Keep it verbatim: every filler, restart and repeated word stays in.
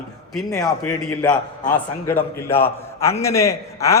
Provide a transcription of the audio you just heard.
പിന്നെ ആ പേടിയില്ല, ആ സങ്കടം ഇല്ല. അങ്ങനെ ആ.